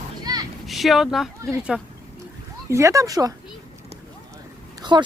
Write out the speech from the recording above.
Ще одна, дивіться. Є там що?